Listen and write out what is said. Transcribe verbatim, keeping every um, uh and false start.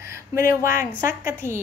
ไม่ได้ว่างสักกะที